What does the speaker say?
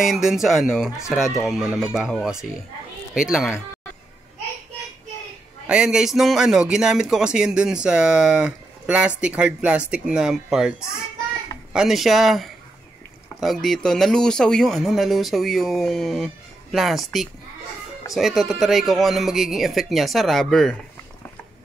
Ngayon dun sa ano, sarado ko muna, mabaho kasi. Wait lang ah. Ayan guys, nung ano, ginamit ko kasi yun dun sa plastic, hard plastic na parts. Ano siya, tawag dito, nalusaw yung plastic. So ito, tatry ko kung ano magiging effect niya sa rubber.